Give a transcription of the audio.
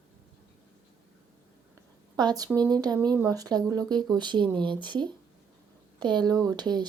5 minute আমি মশলাগুলোকে কষিয়ে নিয়েছি, তেলও উঠে।